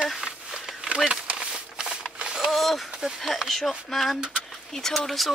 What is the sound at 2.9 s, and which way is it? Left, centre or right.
Speech, centre.